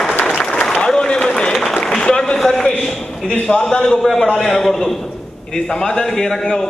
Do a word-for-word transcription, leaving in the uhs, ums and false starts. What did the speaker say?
Third one ఏమంటే, it not be selfish. ఇది స్వార్థానికి ఉపయోగపడాలి అనకూడదు. ఇది సమాజానికి ఏ రకంగా.